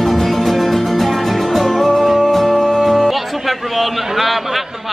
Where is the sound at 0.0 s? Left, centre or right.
Centre.